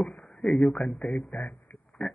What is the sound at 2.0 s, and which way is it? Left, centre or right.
Oink, left.